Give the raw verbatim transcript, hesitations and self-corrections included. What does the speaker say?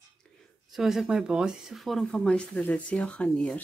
So as ek my basiese vorm van my Strelitzia gaan neer.